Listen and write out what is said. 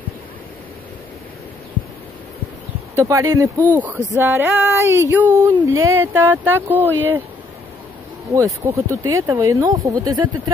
Тополиный пух, заря, июнь, лето такое. Ой, сколько тут этого и ноху. Вот из этой